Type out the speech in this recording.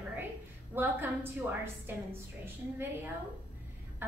Library. Welcome to our STEMonstration video.